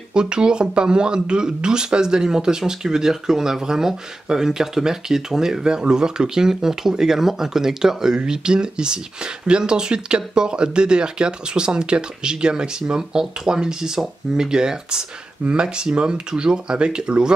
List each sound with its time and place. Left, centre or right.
0.1 s speech: right